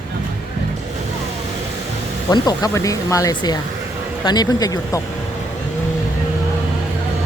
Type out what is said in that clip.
ฝนตกครับวันนี้มาเลเซีย ตอนนี้เพิ่งจะหยุดตก